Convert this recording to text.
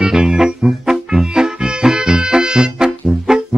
(no speech)